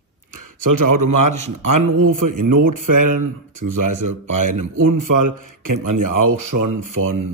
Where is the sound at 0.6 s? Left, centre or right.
Right.